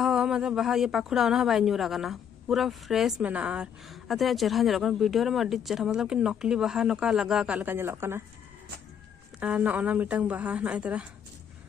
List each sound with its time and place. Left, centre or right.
0.0 s speech: centre
9.4 s speech: centre